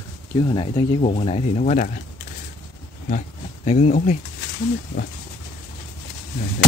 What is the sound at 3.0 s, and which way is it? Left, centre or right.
Speech, left.